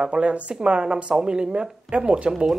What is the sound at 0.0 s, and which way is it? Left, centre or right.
Speech, right.